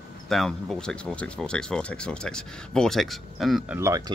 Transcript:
Down, vortex, vortex, vortex, vortex, vortex, vortex, and likely.